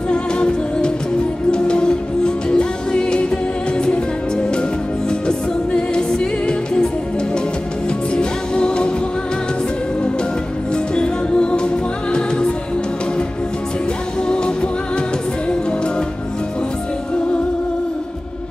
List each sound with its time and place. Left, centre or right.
0.1 s music: centre
5.7 s music: centre
8.1 s music: centre
10.7 s music: centre
14.3 s music: centre